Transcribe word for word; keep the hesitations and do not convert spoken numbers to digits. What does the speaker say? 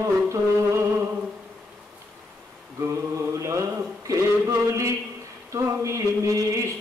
মতো। গোলাপকে বলি তুমি।